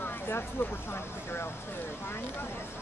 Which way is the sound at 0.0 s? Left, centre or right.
Left.